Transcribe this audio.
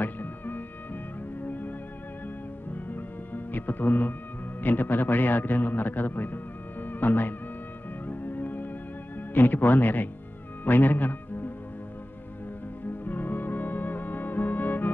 പാടില്ലെന്ന്. ഇപ്പൊ തോന്നുന്നു എന്റെ പല പഴയ ആഗ്രഹങ്ങളും നടക്കാതെ പോയത് നന്നായെന്ന്. എനിക്ക് പോകാൻ നേരായി. വൈകുന്നേരം കാണാം.